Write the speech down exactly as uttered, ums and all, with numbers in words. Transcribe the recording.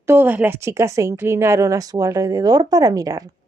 Todas las chicas se inclinaron a su alrededor para mirar.